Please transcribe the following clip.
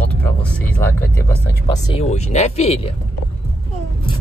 Volto pra vocês lá que vai ter bastante passeio hoje, né, filha?